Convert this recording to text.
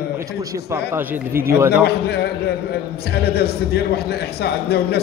بغيت كلشي partager الفيديو هذا. واحد المسألة دازت ديال واحد الإحصاء عندنا والناس.